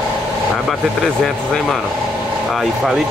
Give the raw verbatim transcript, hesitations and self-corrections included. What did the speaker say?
Vai bater trezentos, hein, mano. Aí, falei.